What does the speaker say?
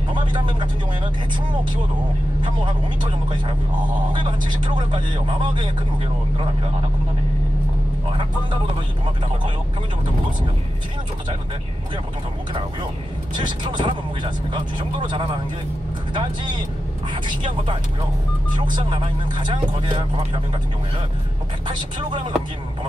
버마 비단뱀 같은 경우에는 대충 뭐 키워도 한 5m 정도까지 자라고요. 무게도 한 70kg까지 어마어마하게 큰 무게로 늘어납니다. 아나콘다네. 아나콘다보다도 이 버마 비단뱀 더 커요? 평균적으로 더 무겁습니다. 길이는 좀 더 짧은데 무게는 보통 더 무겁게 나가고요. 70kg면 사람 몸무게지 않습니까? 이 정도로 자라나는 게 그다지 아주 신기한 것도 아니고요. 기록상 남아있는 가장 거대한 버마 비단뱀 같은 경우에는 180kg을 넘긴 버마